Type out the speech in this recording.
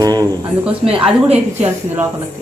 అందుకోసమే అది కూడా వేయించాల్సింది లోపలికి.